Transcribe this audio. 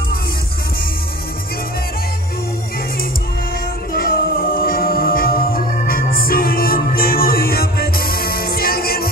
Yo veré con quién y cuándo. Solo te voy a pedir si alguien.